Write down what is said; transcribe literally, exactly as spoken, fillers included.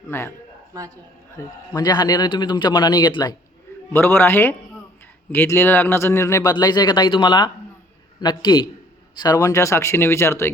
नाही आलं. माझ्या. म्हणजे हा निर्णय तुम्ही तुमच्या मनाने घेतला आहे, बरोबर आहे? घेतलेला लग्नाचा निर्णय बदलायचा आहे का ताई तुम्हाला? नक्की? सर्वांच्या साक्षीने विचारतोय.